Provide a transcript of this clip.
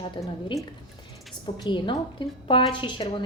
Новий рік спокійно, тим паче червоний.